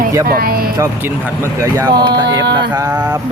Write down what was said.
เจี๊ยบบอกชอบกินผัดมะเขือยาวของตาเอฟนะครับ